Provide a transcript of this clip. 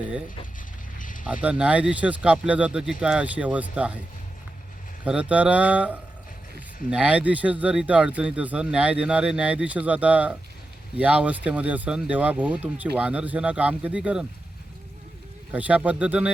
आता न्यायाधीशच कापल्या जातं की काय अशी अवस्था आहे. खरं तर न्यायाधीशच जर इथं अडचणीत असन, न्याय देणारे न्यायाधीशच आता या अवस्थेमध्ये असन, देवा भाऊ, तुमची वानरसेना काम कधी करन, कशा पद्धतीने?